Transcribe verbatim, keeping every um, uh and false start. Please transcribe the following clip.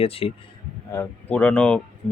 দিয়েছি। পুরানো।